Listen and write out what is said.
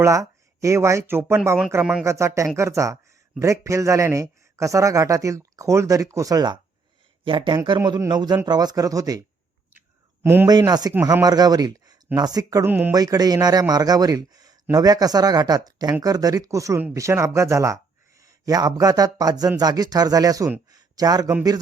16 AY 5452 क्रमांकाचा टँकरचा brake fail झाल्याने कसारा घाटातील खोल दरीत कोसळला. या टँकरमधून 9 जण प्रवास करत होते. मुंबई नाशिक महामार्गावरील नाशिककडून मुंबईकडे येणाऱ्या मार्गावरील नव्या कसारा घाटात टँकर दरीत कोसळून भीषण अपघात झाला. या अपघातात 5 जण जागीच ठार झाले असून 4 गंभीर.